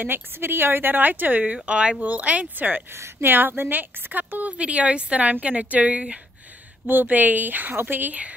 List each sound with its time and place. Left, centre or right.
0.0 s a woman's voice: right
1.4 s a woman's voice: right
3.0 s a woman's voice: right
4.6 s a woman's voice: right
6.9 s a woman's voice: right